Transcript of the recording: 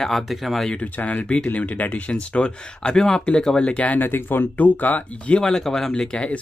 आप देख रहे हैं हमारा YouTube channel BT limited edition store. अभी हम आपके लिए कवर लेके आए हैं नथिंग फोन 2 का। ये वाला कवर हम लेके आए।